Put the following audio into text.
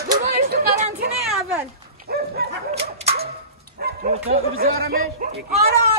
ببرش تو قرنطینه اول. تو اتاق بذارمش؟ آره.